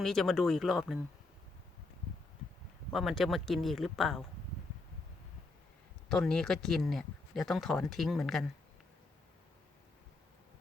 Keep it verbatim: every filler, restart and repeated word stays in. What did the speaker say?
นี้จะมาดูอีกรอบหนึ่ง ว่ามันจะมากินอีกหรือเปล่า ต้นนี้ก็กินเนี่ย เดี๋ยวต้องถอนทิ้งเหมือนกัน